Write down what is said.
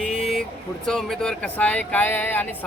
की पुढचा उमेदवार कसा आहे, काय आहे आणि.